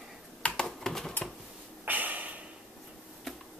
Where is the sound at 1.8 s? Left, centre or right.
Right.